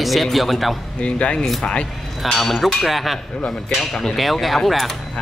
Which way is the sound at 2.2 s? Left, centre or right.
Centre.